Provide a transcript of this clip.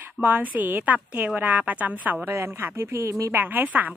บอนสีตับเทวดาประจำเสาเรือนค่ะพี่ๆมีแบ่งให้3